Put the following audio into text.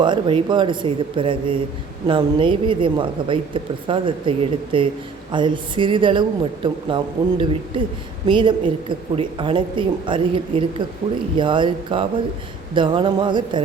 இவ்வாறு வழிபாடு செய்த பிறகு நாம் நெய்வேத்தியமாக வைத்த பிரசாதத்தை எடுத்து அதில் சிறிதளவு மட்டும் நாம் உண்டுவிட்டு மீதம் இருக்கக்கூடிய அனைத்தையும் அருகில் இருக்கக்கூடிய யாருக்காவது தானமாக தர.